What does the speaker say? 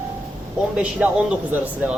15 ila 19 arası devam.